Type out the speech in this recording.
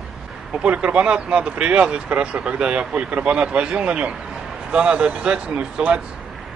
Но поликарбонат надо привязывать хорошо. Когда я поликарбонат возил на нем, сюда надо обязательно устилать.